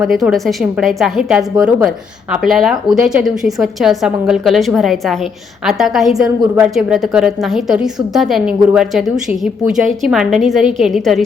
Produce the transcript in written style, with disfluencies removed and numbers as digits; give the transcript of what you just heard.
मध्ये थोडंसं शिंपडायचं आहे. त्याचबरोबर आपल्याला उद्याच्या दिवशी स्वच्छ असा मंगल कलश भरायचा आहे. आता काही जण गुरुवारचे व्रत करत नाही, तरीसुद्धा त्यांनी गुरुवारच्या दिवशी ही पूजाची मांडणी जरी केली तरी.